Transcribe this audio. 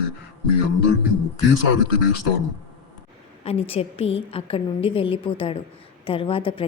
మీ అందరినీ ఒకేసారి తినేస్తాను. అని చెప్పి అక్కడి నుండి వెళ్ళిపోతాడు. తర్వాత.